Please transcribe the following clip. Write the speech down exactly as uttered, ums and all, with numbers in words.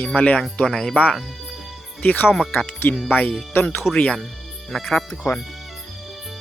แมลงตัวไหนบ้าง ที่เข้ามากัดกินใบต้นทุเรียนนะครับทุกคน